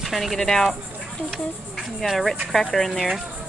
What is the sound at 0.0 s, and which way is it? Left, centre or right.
Speech, centre.